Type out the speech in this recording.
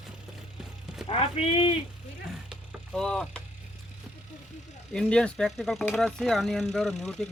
Indian spectacle cobra છે. આની અંદર ન્યુરોટિક.